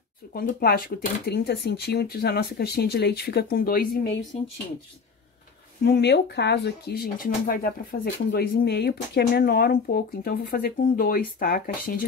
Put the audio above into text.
Quando o plástico tem 30 centímetros, a nossa caixinha de leite fica com 2,5 centímetros. No meu caso aqui, gente, não vai dar pra fazer com 2,5, porque é menor um pouco. Então, eu vou fazer com 2, tá? A caixinha de